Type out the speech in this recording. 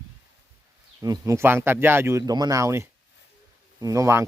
ลุงฟางตัดหญ้าอยู่หนองมะนาวนี่ น้องวาง